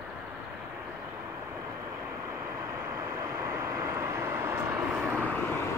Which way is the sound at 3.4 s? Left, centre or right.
Right.